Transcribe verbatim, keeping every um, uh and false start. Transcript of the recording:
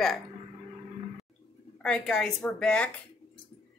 Back. All right, guys, we're back.